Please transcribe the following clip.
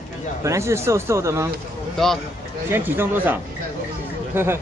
本来是瘦瘦的吗？对啊。现在体重多少？